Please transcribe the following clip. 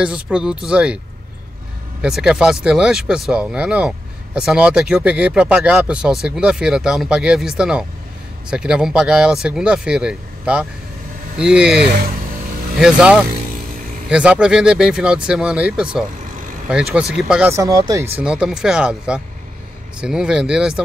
Os produtos aí. Pensa que é fácil ter lanche, pessoal? Não é não. Essa nota aqui eu peguei pra pagar, pessoal, segunda-feira, tá? Eu não paguei à vista, não. Isso aqui nós vamos pagar ela segunda-feira aí, tá? E rezar pra vender bem final de semana aí, pessoal. Pra gente conseguir pagar essa nota aí. Senão estamos ferrados, tá? Se não vender, nós estamos